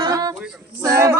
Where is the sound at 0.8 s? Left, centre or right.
Right.